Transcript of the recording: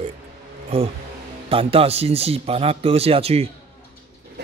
好，胆大心细，把它割下去。